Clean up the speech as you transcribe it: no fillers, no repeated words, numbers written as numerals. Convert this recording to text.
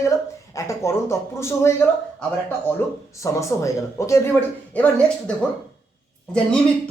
গেল, একটা করণ তৎপুরুষও হয়ে গেল, আবার একটা অলুপ সমাসও হয়ে গেল। ওকে এভরিবডি, এবার নেক্সট দেখুন যে নিমিত্ত।